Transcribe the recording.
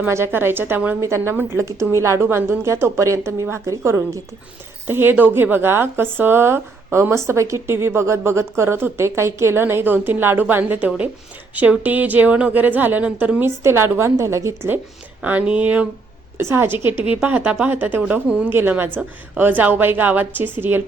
माझ्या करायच्या, त्यामुळे मी त्यांना म्हटलं की तुम्ही लाडू बांधून घ्या, तोपर्यंत मी भाकरी करून घेते. तर हे दोघे बघा कसं मस्तपैकी TV बघत बघत करत होते. काही केलं नाही, 2-3 लाडू बांधले तेवढे. शेवटी जेवण वगैरे झाल्यानंतर मीच ते लाडू बांधायला घेतले आणि साहजिक TV पाहता पाहता तेवढं होऊन गेलं माझं. जाऊबाई गावातची सिरियल.